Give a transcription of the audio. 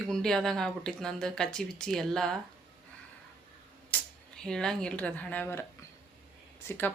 ಗುಂಡಿ ಆದಂಗೆ ಆಗ್ಬಿಟ್ಟಿತ್ತು ನಂದು, ಕಚ್ಚಿ ಬಿಚ್ಚಿ ಎಲ್ಲ. ಹೇಳಂಗಿಲ್ರಿ ಅದು ಹಣೆ ಬರ. ಸಿಕ್ಕಾ.